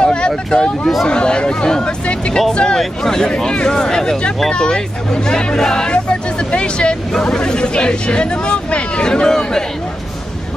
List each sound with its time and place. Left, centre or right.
0.0 s vehicle: left
0.5 s speech: centre